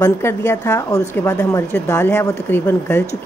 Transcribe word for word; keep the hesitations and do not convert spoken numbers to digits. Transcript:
बंद कर दिया था और उसके बाद हमारी जो दाल है वो तकरीबन गल चुकी।